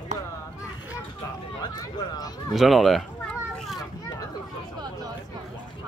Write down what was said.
你想落嚟啊？